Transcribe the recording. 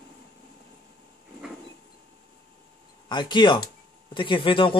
Aqui, ó, vou ter que feito uma.